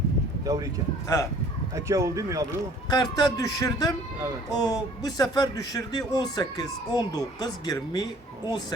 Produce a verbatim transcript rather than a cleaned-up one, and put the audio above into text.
Yavruyken. He. Eke oldu mu abi o? Karta düşürdüm. Evet. O bu sefer düşürdü on sekiz, on dokuz, yirmi, on sekiz.